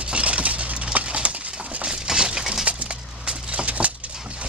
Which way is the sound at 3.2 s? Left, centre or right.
Right.